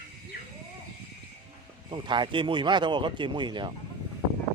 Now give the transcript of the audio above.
ต้องถ่ายเจมุยมาต้องบอกกับเจมุยแล้ว